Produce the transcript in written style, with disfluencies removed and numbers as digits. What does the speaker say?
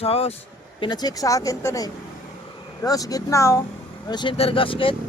Sa hose. Pina-check sa akin to na eh. Doon sa gitna oh. Yung center gasket.